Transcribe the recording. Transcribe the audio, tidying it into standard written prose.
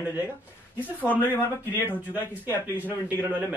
हो जाएगा, जिससे फॉर्मूला भी हमारे पास क्रिएट हो चुका है किसके application of integral वाले।